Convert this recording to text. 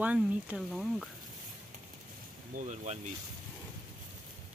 1 meter long. More than 1 meter.